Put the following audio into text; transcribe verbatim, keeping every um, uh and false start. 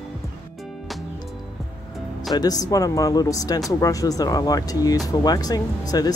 So this is one of my little stencil brushes that I like to use for waxing. So this